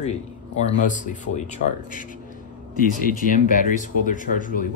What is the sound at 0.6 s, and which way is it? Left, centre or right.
Speech, left.